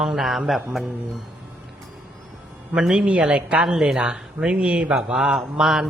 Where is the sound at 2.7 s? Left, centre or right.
Centre.